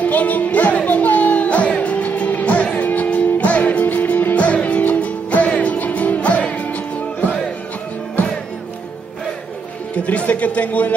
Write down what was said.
Colombiano, papá. Qué triste que tengo el